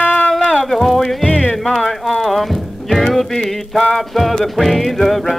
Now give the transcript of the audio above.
I love to hold you in my arms. You'll be tops of the queens around.